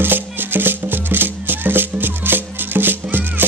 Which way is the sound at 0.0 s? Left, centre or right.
Right.